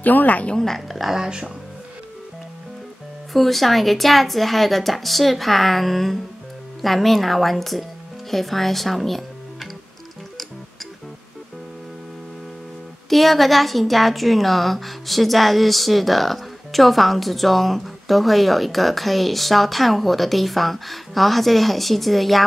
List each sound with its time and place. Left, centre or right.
0.0 s a woman's voice: left
0.6 s speech: centre
0.8 s speech: centre
3.3 s a woman's voice: centre
13.1 s a woman's voice: centre